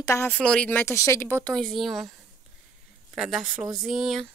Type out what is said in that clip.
Tava florido, mas tá cheio de botõezinho, ó. Pra dar florzinha.